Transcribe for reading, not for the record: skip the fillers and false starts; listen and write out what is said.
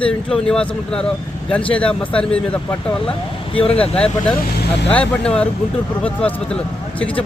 ఇంట్లో నివాసం ఉంటున్నారో గన్షేద మస్తాని మీద పట్టడం వల్ల తీవ్రంగా గాయపడ్డారు. ఆ గాయపడిన వారు గుంటూరు ప్రభుత్వ ఆసుపత్రిలో చికిత్స.